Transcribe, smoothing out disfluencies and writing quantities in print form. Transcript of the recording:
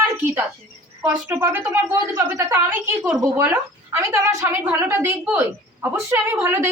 কি তাতে? কষ্ট পাবে তোমার বৌদি পাবে, তাতে আমি কি করব বলো? আমি তো আমার স্বামীর ভালোটা দেখবোই, অবশ্যই আমি ভালো।